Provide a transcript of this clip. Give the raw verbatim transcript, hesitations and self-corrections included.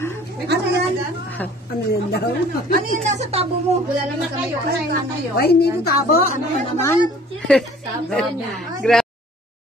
Ano yan? Ano yan daw? Ano yung nasa tabo mo? Wala naman kami. Kain na kayo. Ay, hindi ko tabo. Ano ka naman? Grabe.